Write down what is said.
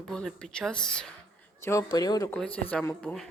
Були під час цього періоду, коли цей замок був.